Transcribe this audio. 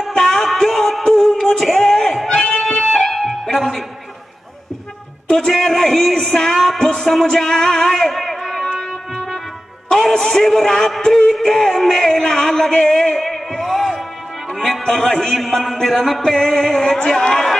क्यों तू मुझे, बेटा बोलती तुझे रही साफ समझाए, और शिवरात्रि के मेला लगे, मैं तो रही मंदिरन पे जाए।